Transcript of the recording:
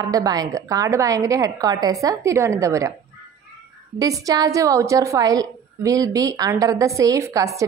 Bank. Card ബാങ്കിന്റെ headquarters Thiruvananthapuram. Discharge voucher file will be under the safe custody.